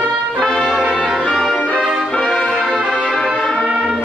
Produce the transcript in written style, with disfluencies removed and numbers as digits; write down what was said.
(no speech)